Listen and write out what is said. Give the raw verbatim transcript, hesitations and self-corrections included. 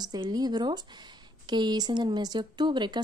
De libros que hice en el mes de octubre.